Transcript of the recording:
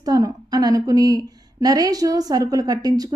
అని అనుకుని నరేషు సరుకులు కట్టించుకుని.